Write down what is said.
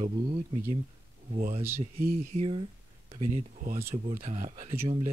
بود، می‌گیم was he here؟ ببینید، was رو بردم اول جمله.